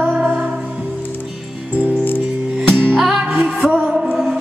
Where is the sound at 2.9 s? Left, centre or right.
Centre.